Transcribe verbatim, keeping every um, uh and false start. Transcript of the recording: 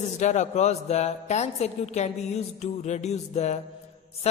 Resistor across the tank circuit can be used to reduce the.